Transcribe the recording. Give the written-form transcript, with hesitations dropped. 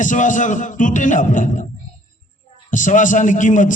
શ્વાસ તૂટે ને આપણે શ્વાસાની કિંમત.